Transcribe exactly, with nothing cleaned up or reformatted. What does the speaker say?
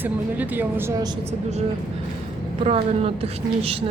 Моноліт, я вважаю, що це дуже правильно технічне.